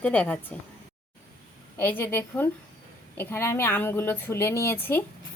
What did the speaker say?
দেখাচ্ছি। এই যে দেখুন, এখানে আমি আমগুলো ছুলে নিয়েছি।